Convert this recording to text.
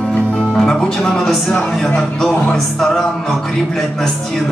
Набуті нами досягнення так довго і старанно кріплять на стінах.